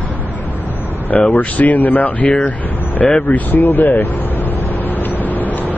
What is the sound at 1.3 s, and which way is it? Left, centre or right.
Speech, left.